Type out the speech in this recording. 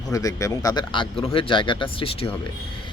ভরে দেখবে এবং তাদের আগ্রহের জায়গাটা সৃষ্টি হবে।